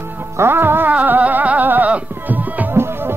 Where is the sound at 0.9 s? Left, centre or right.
Right.